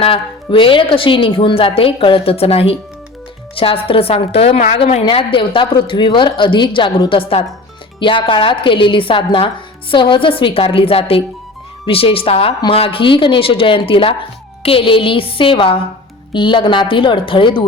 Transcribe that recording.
वेळ कशी निघून जाते कळतच नाही. शास्त्र सांगतं, माघ महिन्यात देवता पृथ्वीवर अधिक जागृत असतात. या काळात केलेली साधना सहज स्वीकारली जाते. विशेषतः माघी गणेश जयंतीला केलेली सेवा लग्नातील अडथळे दूर.